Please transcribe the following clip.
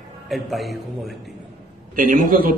El país como destino. Tenemos que